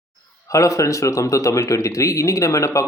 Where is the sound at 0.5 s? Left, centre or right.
Left.